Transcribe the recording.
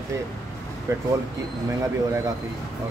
से पेट्रोल की महंगा भी हो रहा है काफ़ी। और।